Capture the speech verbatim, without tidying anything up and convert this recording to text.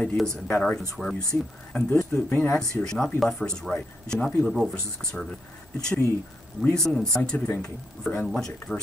Ideas and bad arguments wherever you see them. And this, the main axis here should not be left versus right. It should not be liberal versus conservative. It should be reason and scientific thinking and logic versus